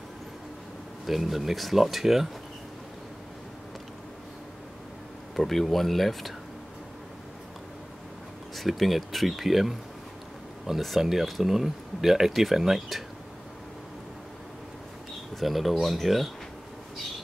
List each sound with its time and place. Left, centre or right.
1.0 s speech: centre
5.3 s speech: centre
8.5 s speech: centre
15.3 s speech: centre